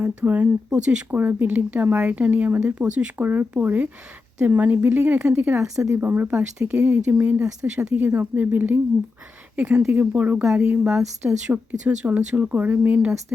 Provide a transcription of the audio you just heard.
ধরেন 25 করা বিল্ডিংটা, বাড়িটা নিয়ে আমাদের 25 করার পরে মানে বিল্ডিংয়ের এখান থেকে রাস্তা দিব আমরা পাশ থেকে, এই যে মেন রাস্তার সাথে কিন্তু আমাদের বিল্ডিং, এখান থেকে বড় গাড়ি বাস টাস সব কিছু চলাচল করে মেন রাস্তা।